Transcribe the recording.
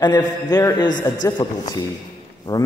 And if there is a difficulty,